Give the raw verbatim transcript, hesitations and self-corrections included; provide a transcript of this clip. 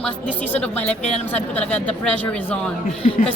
Mas this season of my life, kaya naman sabi ko talaga, the pressure is on. Kasi